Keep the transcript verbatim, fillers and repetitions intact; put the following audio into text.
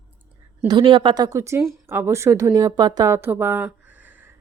ধনিয়া পাতা কুচি, অবশ্যই ধনিয়া পাতা অথবা।